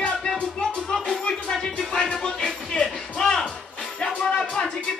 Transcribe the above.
Apego pouco, só com muitos a gente faz acontecer. E agora a parte que